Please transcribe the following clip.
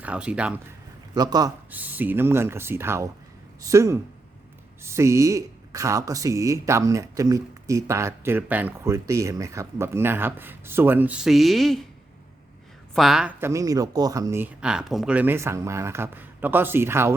ขาวสีดำ แล้วก็สีน้ำเงินกับสีเทา ซึ่ง สีขาวกับสีดำเนี่ยจะมีกีตาร์ Japan Quality เห็นไหมครับ แบบนี้นะครับ ส่วนสี ฟ้าจะไม่มีโลโก้คำนี้ ผมก็เลยไม่สั่งมานะครับ แล้วก็สีเทา